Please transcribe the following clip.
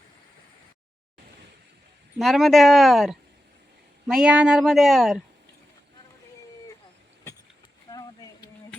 नर्मदे हर मैया, नर्मदे हर.